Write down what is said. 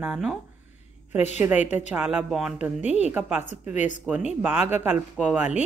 ఫ్రెష్ది అయితే చాలా బాగుంటుంది. ఇక పసుపు వేసుకొని బాగా కలుపుకోవాలి.